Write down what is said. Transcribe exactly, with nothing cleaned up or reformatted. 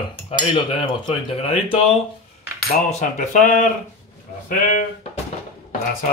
Ahí lo tenemos todo integradito. Vamos a empezar a hacer la